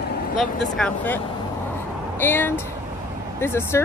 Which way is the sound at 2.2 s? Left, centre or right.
Centre.